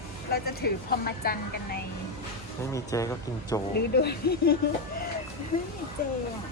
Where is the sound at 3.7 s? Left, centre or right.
Left.